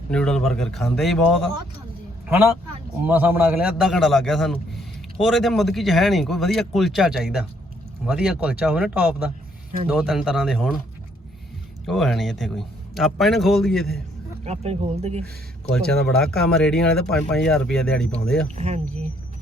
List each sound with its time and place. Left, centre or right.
0.1 s speech: centre
3.0 s speech: centre
11.9 s speech: centre
14.4 s speech: centre
15.7 s speech: centre
18.5 s speech: centre